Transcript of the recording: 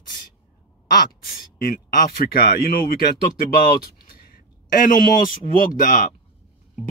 Act in Africa. You know, we can talk about enormous work that.